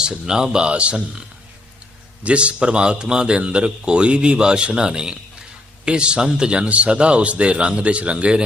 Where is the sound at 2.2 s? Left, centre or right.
Right.